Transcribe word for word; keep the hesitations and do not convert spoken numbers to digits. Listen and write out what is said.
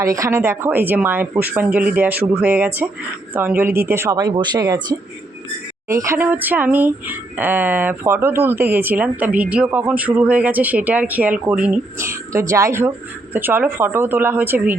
আর এখানে দেখো, এই যে মায়ের পুষ্পাঞ্জলি দেওয়া শুরু হয়ে গেছে, তো অঞ্জলি দিতে সবাই বসে গেছে। এইখানে হচ্ছে আমি ফটো তুলতে গেছিলাম, তা ভিডিও কখন শুরু হয়ে গেছে সেটা আর খেয়াল করিনি। তো যাই হোক, তো চলো, ফটোও তোলা হয়েছে।